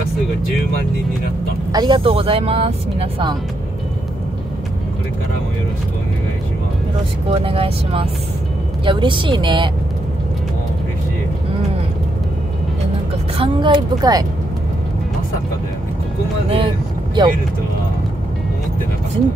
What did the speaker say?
数が10万人になった。ありがとうございます、皆さん。これからもよろしくお願いします。よろしくお願いします。いや、嬉しいね。もう嬉しい。うん。いや、なんか感慨深い。まさかだよね。ここまで増えるとは思ってなかった。全